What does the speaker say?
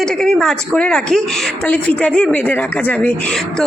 এটাকে আমি ভাঁজ করে রাখি তাহলে ফিতা দিয়ে বেঁধে রাখা যাবে। তো।